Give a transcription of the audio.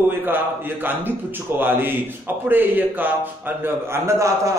ఈ యొక్క అందిపుచ్చుకోవాలి. అప్పుడే ఈ యొక్క అన్నదాత.